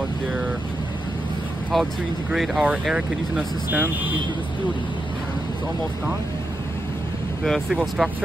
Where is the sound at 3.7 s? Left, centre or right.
Right.